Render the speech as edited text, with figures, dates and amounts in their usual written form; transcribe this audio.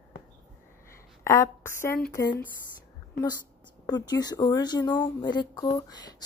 Applicants must produce original medical.